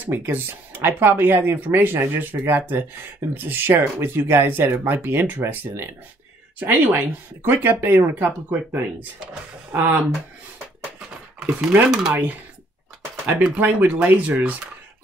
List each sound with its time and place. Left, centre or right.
0.0 s speech: right
11.3 s speech: centre
13.4 s speech: right